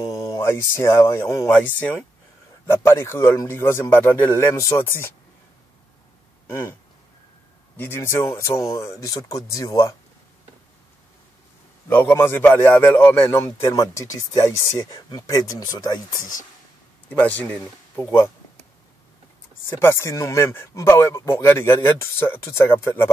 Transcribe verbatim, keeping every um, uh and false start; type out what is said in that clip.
Ayisyen avan, yon Ayisyen wi. L ap pale kreyòl, m di kon se m pa tande l, lè m sòti. Hmm. Li di m se yon, li sot Côte d'Ivoire. Lè w kòmanse pale avè l, oh men non, m tèlman deteste Ayisyen, m pè di m sot Ayiti. Imajine nou. Poukwa? Se paske nou menm, m pa wè, bon, gade, gade, gade tout sa, tout sa k ap fèt la.